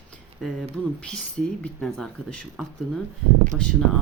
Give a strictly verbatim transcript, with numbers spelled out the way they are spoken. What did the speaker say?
E, bunun pisliği bitmez arkadaşım. Aklını başına al.